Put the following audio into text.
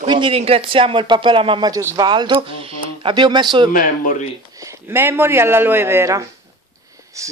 Quindi ringraziamo il papà e la mamma di Osvaldo. Abbiamo messo Memory. Memory all'aloe vera.